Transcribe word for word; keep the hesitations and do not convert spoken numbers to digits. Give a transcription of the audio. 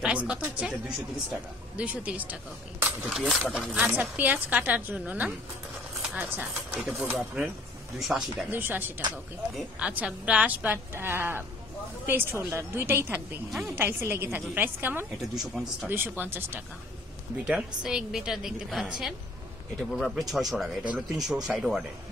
Price কত হচ্ছে? এটা দুইশো তিরিশ টাকা। দুইশো তিরিশ টাকা, ওকে। এটা পেঁয়াজ কাটার জন্য। আচ্ছা, পেঁয়াজ কাটার জন্য না? আচ্ছা, এটা পড়বে আপনার দুইশো আশি টাকা। দুইশো আশি টাকা, ওকে। আচ্ছা, ব্রাশ বা পেস্ট হোল্ডার দুইটাই থাকবে, হ্যাঁ, টাইলসে লেগে থাকবে। প্রাইস কেমন? এটা দুইশো পঞ্চাশ টাকা। দুইশো পঞ্চাশ টাকা। Bitter, so এক বিটার দেখতে পাচ্ছেন, এটা পড়বে আপনার ছয়শো টাকা। এটা হলো তিনশো ষাট ওয়াটের।